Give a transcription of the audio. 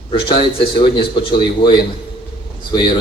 Прощається сьогодні спочилий воїн своєю.